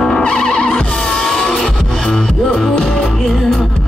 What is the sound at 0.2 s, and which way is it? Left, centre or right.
Music, left.